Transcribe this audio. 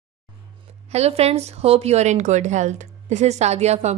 Hello friends, hope you are in good health. This is Sadia from